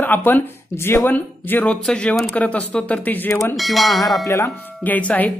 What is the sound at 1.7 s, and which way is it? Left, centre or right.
Speech, centre.